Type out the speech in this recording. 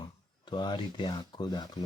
તો આ રીતે આખો દાખલો.